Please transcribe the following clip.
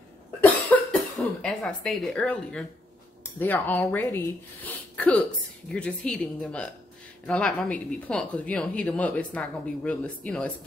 As I stated earlier, they are already cooked. You're just heating them up. And I like my meat to be plump because if you don't heat them up, it's not going to be real, you know, it's